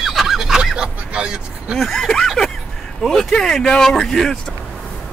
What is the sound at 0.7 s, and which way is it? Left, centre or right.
Vehicle, centre.